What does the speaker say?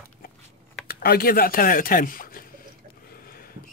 I give that 10 out of 10.